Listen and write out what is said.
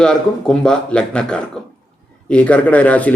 കുംഭ ലഗ്നക്കാർക്കും ഈ കർക്കിടക രാശിയിൽ.